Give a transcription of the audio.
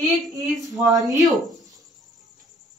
It is for you.